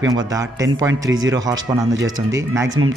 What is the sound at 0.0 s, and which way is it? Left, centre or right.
A man's voice, centre.